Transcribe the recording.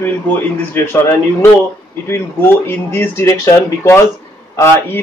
Will go in this direction, and you know it will go in this direction because if